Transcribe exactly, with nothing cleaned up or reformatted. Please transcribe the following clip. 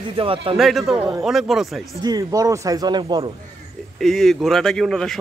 দিতে পারতাম। না, এটা তো অনেক বড় সাইজ। জি, বড় সাইজ, অনেক বড়। এই ঘোড়াটা কি ওনারা?